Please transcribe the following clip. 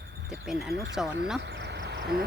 จะเป็นอนุสรณ์เนาะ อนุ